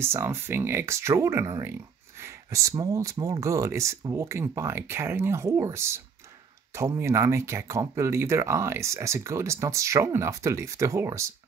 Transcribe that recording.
Something extraordinary. A small, small girl is walking by carrying a horse. Tommy and Annika can't believe their eyes, as a girl is not strong enough to lift the horse.